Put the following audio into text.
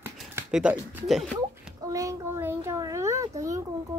Từ từ chạy. Con đang cho ăn á, tự nhiên con.